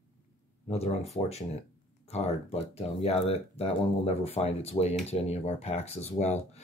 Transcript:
Another unfortunate card, but yeah, that one will never find its way into any of our packs as well.